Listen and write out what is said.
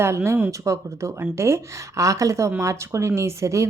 ఉంచుకోకూడదు. అంటే ఆకలితో మార్చుకొని నీ శరీరం.